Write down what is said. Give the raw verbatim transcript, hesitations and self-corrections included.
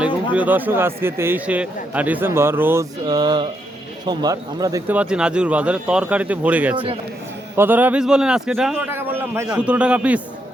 আলাইকুম প্রিয় দর্শক, আজকে তেইশে ডিসেম্বর রোজ আহ, সোমবার। আমরা দেখতে পাচ্ছি নাজিরপুর বাজারে তরকারিতে ভরে গেছে। কত টাকা পিস বললেন আজকে এটা? টাকা বললাম ভাই। সতেরো টাকা পিস।